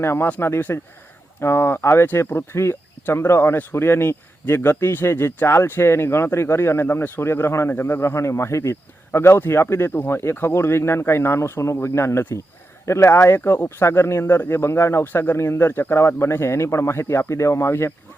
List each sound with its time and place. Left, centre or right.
0.0 s speech: left